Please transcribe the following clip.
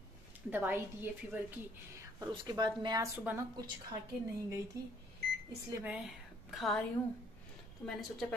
दवाई दी है फीवर की। और उसके बाद मैं आज सुबह ना कुछ खा के नहीं गई थी, इसलिए मैं खा रही हूँ। तो मैंने सोचा।